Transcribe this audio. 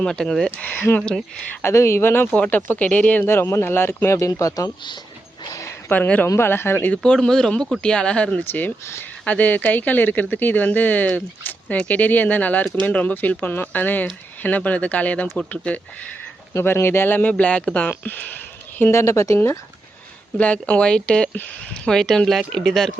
மாட்டேங்குது பாருங்க. அதுவும் இவனாக போட்டப்போ கெடேரியாக இருந்தால் ரொம்ப நல்லா இருக்குமே அப்படின்னு பார்த்தோம். பாருங்கள், ரொம்ப அழகாக இது போடும்போது ரொம்ப குட்டியாக அழகாக இருந்துச்சு. அது கை கால் இருக்கிறதுக்கு இது வந்து கெடேரியாக இருந்தால் நல்லா இருக்குமேன்னு ரொம்ப ஃபீல் பண்ணோம். ஆனால் என்ன பண்ணுறது, காலையாக தான் போட்டிருக்கு. இங்கே பாருங்கள், இது எல்லாமே பிளாக் தான். இந்தாண்ட பார்த்தீங்கன்னா black, white, white and black இப்படி தான் இருக்குது.